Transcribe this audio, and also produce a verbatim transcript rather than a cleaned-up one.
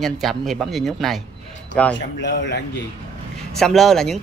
Nhanh chậm thì bấm vào nút này. Rồi. Sampler là cái gì? Sampler là những.